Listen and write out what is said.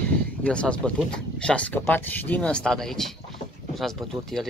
El s-a zbătut și a scăpat și din ăsta de aici. S-a zbătut el.